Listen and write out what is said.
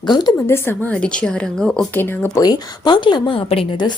கௌதம் வந்து செம அதிர்ச்சி ஆகிறாங்க. ஓகே நாங்கள் போய் பார்க்கலாமா அப்படின்னது.